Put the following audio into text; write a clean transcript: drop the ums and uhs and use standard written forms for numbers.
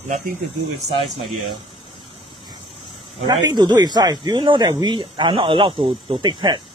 Nothing to do with size, my dear. Alright? Nothing to do with size. Do you know that we are not allowed to take pet?